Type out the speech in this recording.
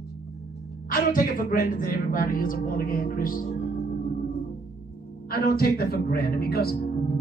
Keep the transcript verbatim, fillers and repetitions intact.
I don't take it for granted that everybody is a born-again Christian. I don't take that for granted because